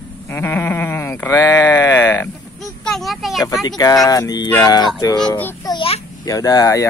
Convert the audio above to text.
Keren. Ikannya ternyata Dapat ikan, iya tuh. Gitu ya. Ya udah, ayo.